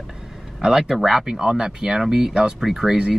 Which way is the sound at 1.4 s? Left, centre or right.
Right.